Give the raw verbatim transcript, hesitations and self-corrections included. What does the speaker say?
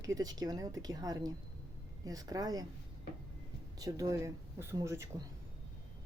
Квіточки, вони отакі гарні, яскраві, чудові, у смужечку.